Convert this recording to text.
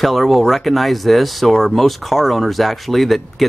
Will recognize this, or most car owners actually that get